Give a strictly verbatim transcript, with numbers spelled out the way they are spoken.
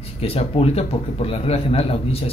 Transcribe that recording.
Que sea pública, porque por la regla general la audiencia